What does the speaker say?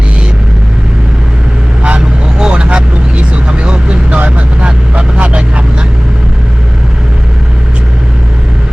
นี้ พาลุงโอโอนะครับ ลุงอีซูคาเมโอขึ้นดอยพระธาตุวัดพระธาตุดอยคำนะ